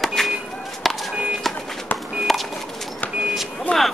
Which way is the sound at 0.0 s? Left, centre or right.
Centre.